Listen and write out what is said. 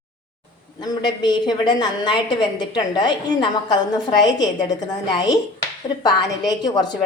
നമ്മുടെ ബീഫ് ഇവിടെ നന്നായിട്ട് വെന്തിട്ടുണ്ട്. ഇനി നമുക്കതൊന്ന് ഫ്രൈ ചെയ്തെടുക്കുന്നതിനായി ഒരു പാനിലേക്ക് കുറച്ച്